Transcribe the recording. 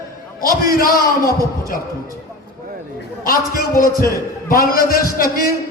অবিরাম অপপ্রচার চলছে। আজকেও বলেছে বাংলাদেশ নাকি।